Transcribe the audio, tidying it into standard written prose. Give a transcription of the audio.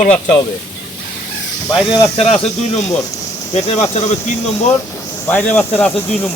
বাচ্চা হবে, বাইরের বাচ্চারা আছে 2 নম্বর, পেটের বাচ্চারা হবে 3 নম্বর, বাইরের বাচ্চারা আছে 2 নম্বর।